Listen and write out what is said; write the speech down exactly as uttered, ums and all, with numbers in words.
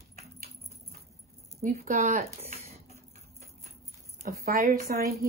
We've got a fire sign here.